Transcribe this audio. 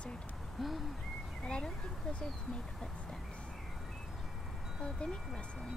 But I don't think lizards make footsteps. Oh, they make rustling.